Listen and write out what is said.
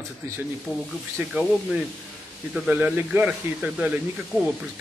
Тысяч, они все голодные и так далее, олигархи и так далее. Никакого.